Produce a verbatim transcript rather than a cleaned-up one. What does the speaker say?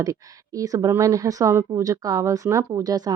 ఈ సుబ్రహ్మణ్యేశ్వర స్వామి పూజకు కావాల్సిన పూజా.